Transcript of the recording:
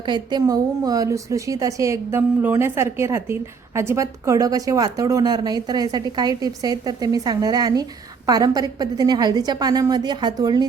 आहेत ते मऊ लुसलुशीत असे एकदम लोण्यासारखे राहतील, अजिबात कडक असे वातड होणार नाही. तर यासाठी काही टिप्स आहेत तर ते मी सांगणार आहे. आणि पारंपरिक पद्धतीने हळदीच्या पानामध्ये हातवळणी.